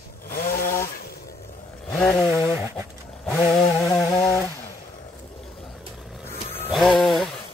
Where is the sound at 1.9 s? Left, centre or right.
Centre.